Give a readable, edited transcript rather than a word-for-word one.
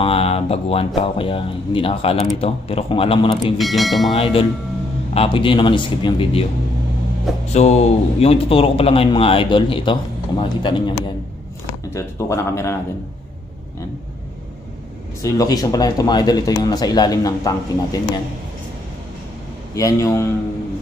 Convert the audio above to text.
Mga baguhan pa o kaya hindi nakakaalam nito. Pero kung alam mo na ito yung video na ito mga idol, pwede nyo naman skip yung video. So, yung ituturo ko pala ngayon mga idol, ito, kung makikita ninyo, yan. Ito, tutukan ng camera natin. Yan. So, yung location pala nito mga idol, ito yung nasa ilalim ng tangke natin, yan. Yan yung